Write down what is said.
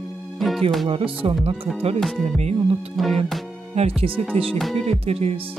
Videoları sonuna kadar izlemeyi unutmayın. Herkese teşekkür ederiz.